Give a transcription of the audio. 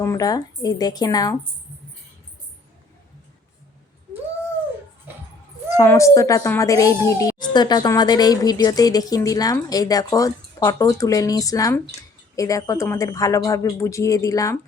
তোমরা এই দেখে নাও। সমস্তটা তোমাদের এই ভিডিওতেই দেখিয়ে দিলাম। এই দেখো ফটো তুলে নিয়েছিলাম। এই দেখো তোমাদের ভালোভাবে বুঝিয়ে দিলাম।